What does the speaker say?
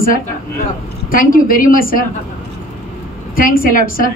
Sir, thank you very much sir, thanks a lot sir.